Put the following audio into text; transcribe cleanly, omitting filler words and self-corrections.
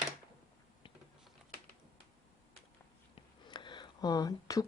두